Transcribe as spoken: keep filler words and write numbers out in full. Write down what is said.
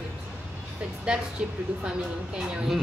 So it's that cheap to do farming in Kenya.